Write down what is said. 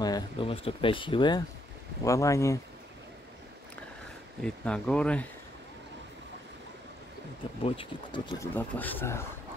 Думаю, что красивая в Алании. Вид на горы. Это бочки кто-то туда поставил.